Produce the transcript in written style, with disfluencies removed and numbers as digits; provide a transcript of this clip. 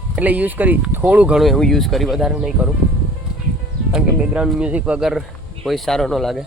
એટલે યુઝ કરી થોડું ઘણું એવું યુઝ કરી, વધારે નહીં કરું, કારણ કે બેકગ્રાઉન્ડ મ્યુઝિક વગર કોઈ સારો ન લાગે.